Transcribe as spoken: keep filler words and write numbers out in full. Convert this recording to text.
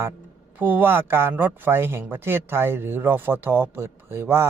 ผู้ว่าการรถไฟแห่งประเทศไทยหรือรฟทเปิดเผยว่า